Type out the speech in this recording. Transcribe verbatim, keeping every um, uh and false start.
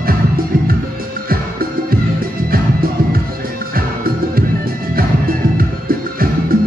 Carlos Santana with the Refugee Camp.